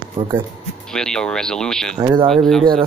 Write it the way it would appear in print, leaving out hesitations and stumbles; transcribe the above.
Okay, Video resolution. അതിന് താഴെ video.